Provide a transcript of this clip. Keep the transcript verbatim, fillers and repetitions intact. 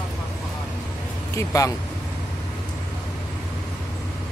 Kipang.